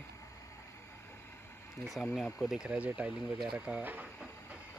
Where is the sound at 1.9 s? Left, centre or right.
Centre.